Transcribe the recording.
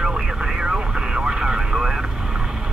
080, North Ireland, go ahead.